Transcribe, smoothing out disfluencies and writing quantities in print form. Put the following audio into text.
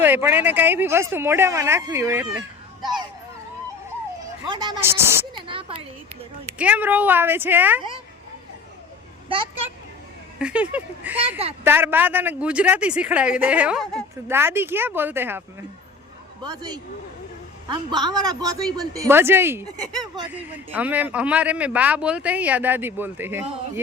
હોય પણ એને કઈ બી વસ્તુ મોઢામાં નાખવી હોય એટલે. મોઢામાં નાખી હતી ને, ના પાડી એટલે રોઈ. કેમ રોવું આવે છે? દાંત કાઢ, કાઢ દાંત. તાર બા તને ગુજરાતી શીખડાવી દે હો. દાદી ક્યાં બોલતે हैं આપને? બજઈ, हम हमारा बजई बोलते हैं। બજઈ. बजई बोलते हैं। हमें हमारे में बा बोलते हैं या दादी बोलते हैं।